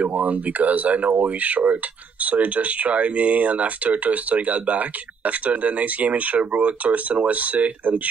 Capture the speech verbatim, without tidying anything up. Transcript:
You want, because I know he's short. So he just tried me, and after Thurston got back. After the next game in Sherbrooke, Thurston was sick, and